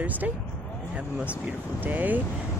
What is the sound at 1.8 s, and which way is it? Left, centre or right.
Speech, right.